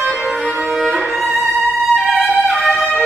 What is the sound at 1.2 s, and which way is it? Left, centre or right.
Violin, right.